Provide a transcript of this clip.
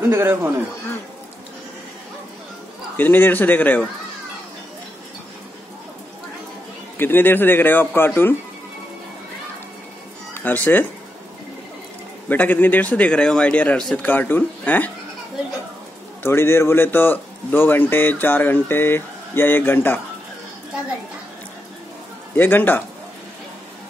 देख रहे हो फोन में? कितनी देर से देख रहे हो? कितनी देर से देख रहे हो आप कार्टून? हर्षित बेटा कितनी देर से देख रहे हो my dear Harshit cartoon? हैं? थोड़ी देर बोले तो 2 घंटे, 4 घंटे या 1 घंटा? 1 घंटा।